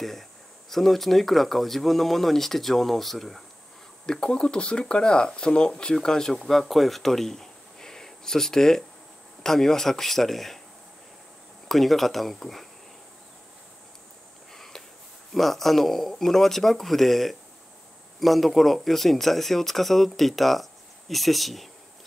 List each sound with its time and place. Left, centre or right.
0.7 s speech: centre
11.7 s speech: centre
14.5 s a sound: centre
15.3 s speech: centre